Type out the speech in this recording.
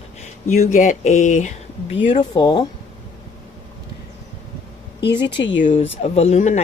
You get a beautiful, easy to use, volumizing.